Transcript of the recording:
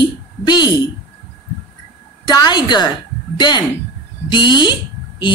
B. Tiger, den, D.